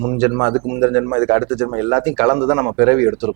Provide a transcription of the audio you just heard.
முன் ஜென்மம், அதுக்கு முந்தின ஜென்மம், இதுக்கு அடுத்த ஜென்மம் எல்லாத்தையும் கலந்து தான் நம்ம பிறவி எடுத்திருக்கோம்.